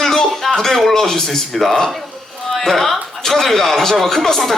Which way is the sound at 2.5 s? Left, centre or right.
Centre.